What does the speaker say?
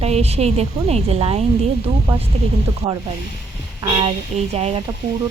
এসেই দেখুন এই যে লাইন দিয়ে দুপাশ থেকে কিন্তু ঘর বাড়ি, আর এই জায়গাটা পুরো।